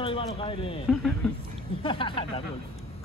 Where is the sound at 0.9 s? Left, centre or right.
Centre.